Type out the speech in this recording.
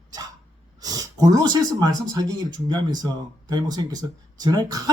자, 골로새서 말씀 사경이를 준비하면서 담임 목사님께서 전할.